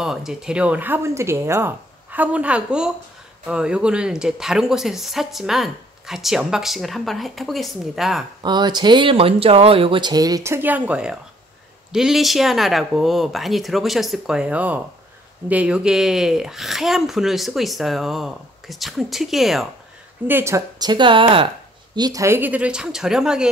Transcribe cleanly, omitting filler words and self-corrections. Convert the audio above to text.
이제 데려온 화분들이에요. 화분하고 요거는 이제 다른 곳에서 샀지만 같이 언박싱을 한번 해보겠습니다. 제일 먼저 요거 제일 특이한 거예요. 릴리시아나라고 많이 들어보셨을 거예요. 근데 요게 하얀 분을 쓰고 있어요. 그래서 참 특이해요. 근데 제가 이 다육이들을 참 저렴하게